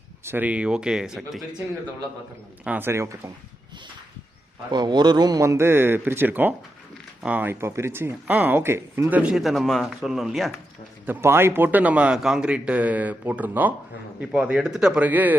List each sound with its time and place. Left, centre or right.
0.3 s speech: right; by 1.6 s centre
2.6 s a man's voice: right
4.7 s speech: right
5.4 s a man's voice: right
9.0 s a man's voice: centre
9.3 s speech: centre
11.0 s a man's voice: right